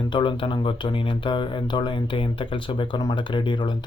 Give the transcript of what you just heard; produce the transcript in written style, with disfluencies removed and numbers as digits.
ಎಂಥವಳು ಅಂತ ನಂಗೆ ಗೊತ್ತು. ನೀನು ಎಂಥವಳು, ಎಂಥ ಎಂಥ ಕೆಲಸ ಬೇಕಾದ್ರೂ ಮಾಡೋಕ್ಕೆ ರೆಡಿ ಇರೋಳು ಅಂತ.